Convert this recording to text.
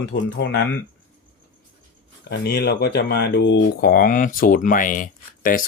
นทุนเท่านั้น อันนี้เราก็จะมาดูของสูตรใหม่แต่